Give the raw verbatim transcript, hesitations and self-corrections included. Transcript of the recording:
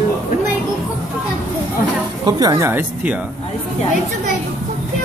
엄마, 이거 커피 같아. 커피 아니야, 아이스티야. 아이스티. 왼쪽에 이거 커피.